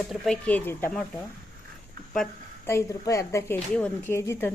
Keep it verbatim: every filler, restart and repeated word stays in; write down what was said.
ಹತ್ತು ರೂಪಾಯಿ K G tomato, ಇಪ್ಪತ್ತೈದು ರೂಪಾಯಿ ಅರ್ಧ ಕೆ ಜಿ. ಒಂದು ಕೆ ಜಿ ತಂದು.